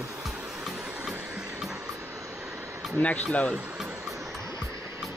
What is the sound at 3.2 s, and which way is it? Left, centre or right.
Speech, centre.